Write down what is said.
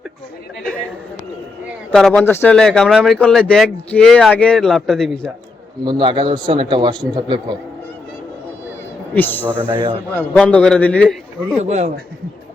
তারা 50 টাকা কামড়াকামড়ি করলে দেখ কে আগে লাভটা দিবি যা। বন্ধু আগা ধরছেন, একটা ওয়াশরুম থাকলে কর। ইস, বন্ধ করে দিলি রে।